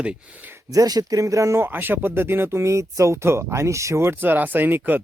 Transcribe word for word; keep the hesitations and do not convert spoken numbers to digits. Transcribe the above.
जर शेतकरी मित्रांनो, अशा पद्धतीनं तुम्ही चौथं आणि शेवटचं रासायनिक खत.